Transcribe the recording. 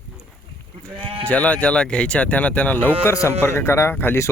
ज्याला ज्याला घ्यायच्या त्यांना त्यांना लवकर संपर्क करा. खाली.